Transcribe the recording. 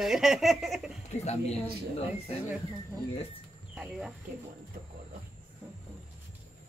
Que están bien lindos. Mire esto. Calidad. Qué bonito color.